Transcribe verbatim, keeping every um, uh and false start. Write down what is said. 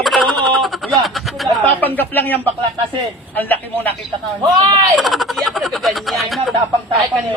Oo. Kuya, nagpapanggap lang yung bakla kasi ang laki mo nakita ka. Hoy! Hindi ako nagaganyan. Ay, na, tapang-tapang. Kahit kanino.